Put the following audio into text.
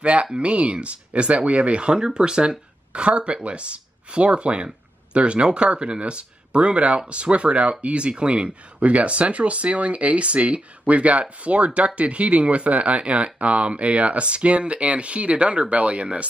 That means is that we have 100% carpetless floor plan. There's no carpet in this. Broom it out, Swiffer it out, easy cleaning. We've got central ceiling AC. We've got floor ducted heating with a skinned and heated underbelly in this.